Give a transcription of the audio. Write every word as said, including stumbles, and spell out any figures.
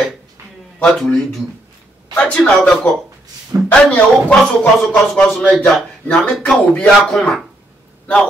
What will you do? Akyi na wobɛkɔ. Ɛnea wokɔ so kɔ so kɔ so kɔ so no, Agya Nyame ka obi akoma na.